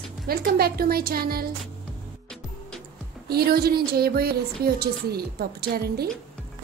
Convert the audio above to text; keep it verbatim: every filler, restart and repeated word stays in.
Welcome back to my channel. ఈరోజు నేను చేయబోయే రెసిపీ వచ్చేసి పప్పుచారండి.